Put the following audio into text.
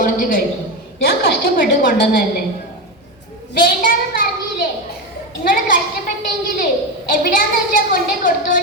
Orange കഴിക്കും. ഞാൻ കഷ്ടപ്പെട്ട് കൊണ്ടുവന്നതല്ലേ. വേണ്ടാന്ന് പറഞ്ഞില്ലേ? നിങ്ങൾ കഷ്ടപ്പെട്ടെങ്കില് എവിടാന്ന് വെച്ചാ കൊണ്ടേ കൊടുത്തോളി.